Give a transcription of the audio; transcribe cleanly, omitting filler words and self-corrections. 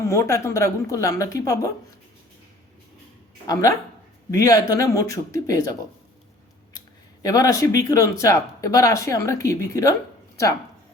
মোট আয়তন দ্বারা গুণ করলে আমরা কি পাবো? আমরা ভি আয়তনে মোট শক্তি পেয়ে যাব। এবার আসি বিকিরণ চাপ। এবার আসি আমরা কি বিকিরণ চাপ।